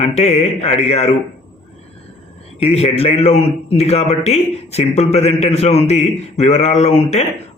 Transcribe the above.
అంటే అడిగారు. ఇది హెడ్లైన్లో ఉంది కాబట్టి సింపుల్ ప్రెజెంట్ టెన్స్లో ఉంది. వివరాల్లో ఉంటే.